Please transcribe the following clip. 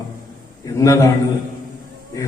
എന്നതാണ്.